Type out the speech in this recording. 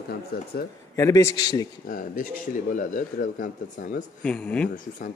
Komplektatsiya. Ya'ni 5 kishilik. Ha, 5 kishilik bo'ladi trail komplektatsiyamiz. Mana shu.